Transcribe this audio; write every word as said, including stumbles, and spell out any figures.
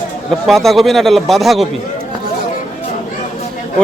এটা পাতাকপি না, এটা হলো বাঁধাকপি।